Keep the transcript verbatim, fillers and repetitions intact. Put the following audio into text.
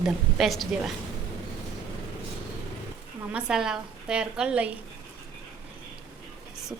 એકદમ પેસ્ટ જેવા. આમાં મસાલા તૈયાર કરી લઈ.